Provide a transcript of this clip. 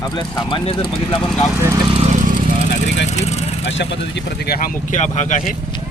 आपल्या सामान्य जर बघितलं आपण गावखेड्यातल्या नागरिकांची अशा पद्धतीची प्रतिक्रिया. हा मुख्य भाग आहे.